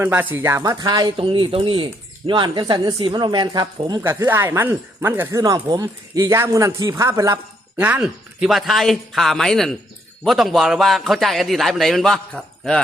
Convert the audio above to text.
มันบาสีอยากมาไทยตรงนี้ตรงนี้ย้อนจังสันจังสี่มันบ่แมนครับ ผมก็คืออ้ายมัน มันก็คือน้องผม อีกอย่างมื้อนั้นที่พาไปรับงานที่ว่าไทยผ่าไหมนั่นบ่ต้องบอกเลยว่าเขาจ้างแอดดี้หลายปานใดแมันบ่ ครับ